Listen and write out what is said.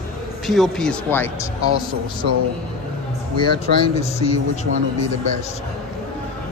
POP is white also, so we are trying to see which one will be the best.